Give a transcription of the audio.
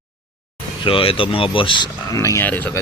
So ito mga boss, ang nangyari sa